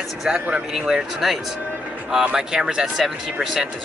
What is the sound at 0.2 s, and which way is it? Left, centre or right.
Speech, centre.